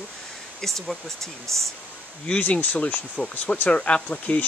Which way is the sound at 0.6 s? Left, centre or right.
Centre.